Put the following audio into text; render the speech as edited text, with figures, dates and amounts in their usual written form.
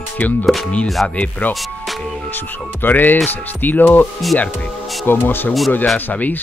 Edición 2000 AD Pro. Sus autores, estilo y arte. Como seguro ya sabéis,